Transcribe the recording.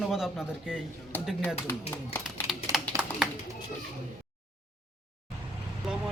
ধন্যবাদ আপনাদেরকে এই উদ্যোগ নেওয়ার জন্য।